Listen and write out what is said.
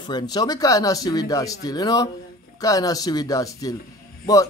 So me kind of see with that still, you know? Kind of see with that still. But